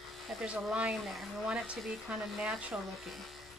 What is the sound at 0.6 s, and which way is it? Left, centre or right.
A woman's voice, centre.